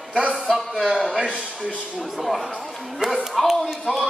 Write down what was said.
Das habt ihr richtig gut gemacht. Fürs Auditorium.